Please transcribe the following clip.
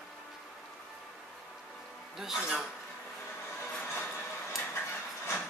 どうしの？